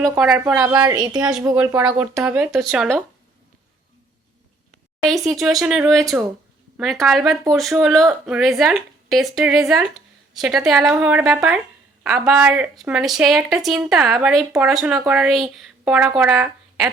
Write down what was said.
করার পর আবার ইতিহাস ভূগোল পড়া করতে হবে। তো চলো, এই সিচুয়েশনে রয়েছো, মানে কাল বাদ পরশু হলো রেজাল্ট, টেস্টের রেজাল্ট, সেটাতে অ্যালাউ হওয়ার ব্যাপার, আবার মানে সেই একটা চিন্তা, আবার এই পড়াশোনা করার, এই পড়া করা।